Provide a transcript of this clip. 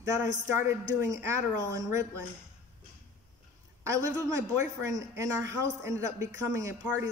That I started doing Adderall and Ritalin. I lived with my boyfriend, and our house ended up becoming a party.